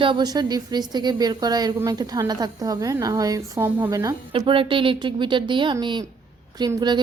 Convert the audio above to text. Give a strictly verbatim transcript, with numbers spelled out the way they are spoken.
অবশ্যই deep fridge থেকে বের করা এরকম একটা ঠান্ডা থাকতে হবে, না হয় ফর্ম হবে না। এরপর একটা ইলেকট্রিক বিটার দিয়ে আমি ক্রিমগুলোকে।